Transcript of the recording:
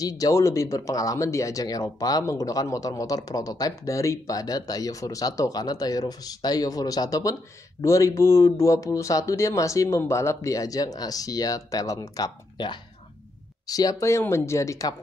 Jauh lebih berpengalaman di ajang Eropa menggunakan motor-motor prototipe daripada Taiyo Furusato, karena Taiyo Furusato pun 2021 dia masih membalap di ajang Asia Talent Cup ya. Siapa yang menjadi kapten?